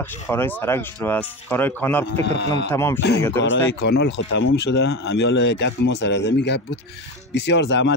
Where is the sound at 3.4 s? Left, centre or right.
Left.